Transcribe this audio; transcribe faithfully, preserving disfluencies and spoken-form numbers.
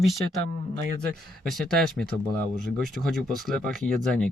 Oczywiście tam na jedzenie, właśnie też mnie to bolało, że gościu chodził po sklepach i jedzenie.